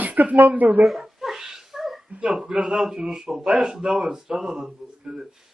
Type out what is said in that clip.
В Катманду, да? Нет, по гражданке уже ушел. Понятно, что домой все равно надо было сказать.